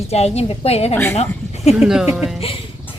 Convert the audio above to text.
ใจยิ้มไปเปื่อยได้ทางนั้นเนาะ โดย